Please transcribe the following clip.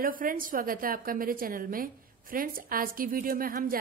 Hello friends, स्वागत है आपका मेरे चैनल में। फ्रेंड्स, आज की वीडियो में हम